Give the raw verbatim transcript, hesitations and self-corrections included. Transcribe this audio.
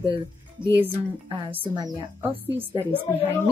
The Liaison uh, Somalia office that is behind me.